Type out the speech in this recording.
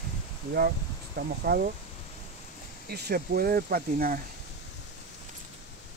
Cuidado, está mojado y se puede patinar.